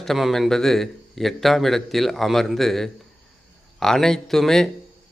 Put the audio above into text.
அஷ்டமம் என்பது 8ஆம் இடத்தில் அமர்ந்து அனைத்துமே.